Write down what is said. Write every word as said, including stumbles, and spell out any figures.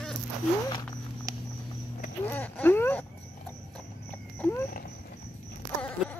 Hmm? Hmm? Hmm?